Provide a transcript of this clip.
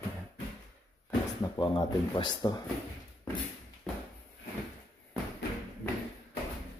Ayan. Tapos na po ang ating pwesto.